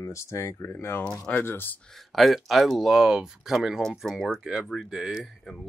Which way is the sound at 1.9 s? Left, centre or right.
Centre.